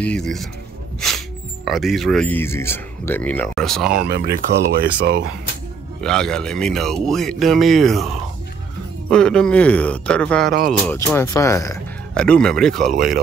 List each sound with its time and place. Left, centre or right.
0.0 s a man's voice: centre
4.1 s speech: right
5.9 s a man's voice: centre
9.1 s a man's voice: centre